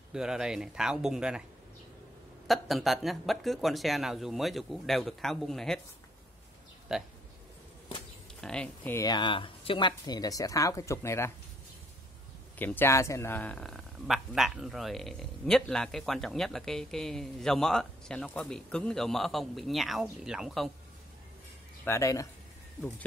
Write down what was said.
Đưa ra đây này, tháo bung ra này, tất tần tật nhá, bất cứ con xe nào dù mới dù cũ đều được tháo bung này hết. Đây. Đấy, thì trước mắt thì là sẽ tháo cái trục này ra, kiểm tra xem là bạc đạn, rồi nhất là cái quan trọng nhất là cái dầu mỡ, xem nó có bị cứng dầu mỡ không, bị nhão, bị lỏng không. Và đây nữa, đùm.